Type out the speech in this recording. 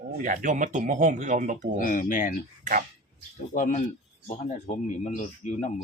โอ้ญาติโยมมาตุ่มมาโฮมคือเอาบ่ปู เออแม่น ครับ แต่ก่อนมันบ่ทันได้ถมนี่มันรถอยู่นำ